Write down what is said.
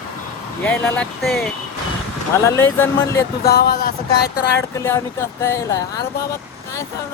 यायला लागते. मला लय जण म्हणले, तुझा आवाज असं काय तर अडकले आणि कसं काय यायला. अरे बाबा, काय सांग.